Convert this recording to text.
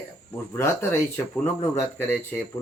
વ્રત રહી છે, પૂનમનું વ્રત કરે છે.